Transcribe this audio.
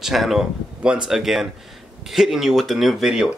Channel once again, hitting you with a new video.